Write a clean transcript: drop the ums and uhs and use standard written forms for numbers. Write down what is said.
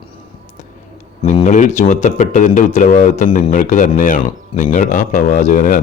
നിങ്ങളിൽ ചുമത്തപ്പെട്ടതിന്റെ ഉത്തരവാദിത്വം നിങ്ങൾക്ക് തന്നെയാണ്. നിങ്ങൾ ആ പ്രവാചകനെ